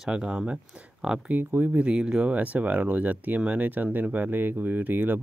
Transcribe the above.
अच्छा काम है। आपकी कोई भी रील जो है ऐसे वायरल हो जाती है। मैंने चंद दिन पहले एक रील।